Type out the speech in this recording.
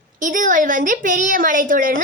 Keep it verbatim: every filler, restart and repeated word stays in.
இதுகள் வந்து பெரிய மலைத்தொடர்னு.